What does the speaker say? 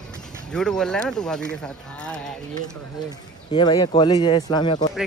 झूठ बोल रहा है ना तू भाभी के साथ? हाँ यार ये तो है। ये भैया कॉलेज है इस्लामिया कॉलेज।